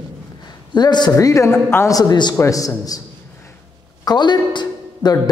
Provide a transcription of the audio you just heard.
Let's read and answer these questions. Call it the